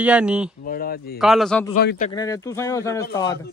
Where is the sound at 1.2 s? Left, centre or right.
Centre.